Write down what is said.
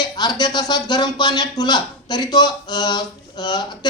अर्ध्या तासात गरम पाण्यात ठेवला तरी तो अत्यंत.